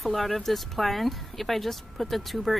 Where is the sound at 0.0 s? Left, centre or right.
Centre.